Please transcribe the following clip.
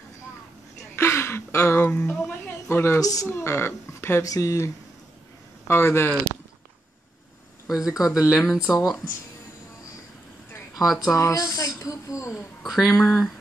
What else? Pepsi. Oh, the, what is it called? The lemon salt. Hot sauce. Like poo-poo. Creamer.